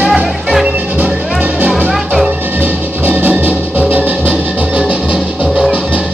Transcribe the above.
(no speech)